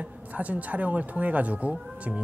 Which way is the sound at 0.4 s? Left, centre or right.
Right.